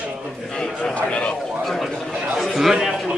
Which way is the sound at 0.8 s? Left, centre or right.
Left.